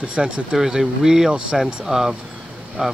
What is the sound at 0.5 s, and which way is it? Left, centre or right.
Speech, centre.